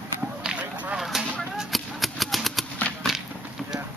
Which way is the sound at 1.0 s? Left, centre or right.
Centre.